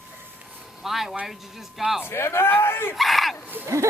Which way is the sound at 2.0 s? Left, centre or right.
Left.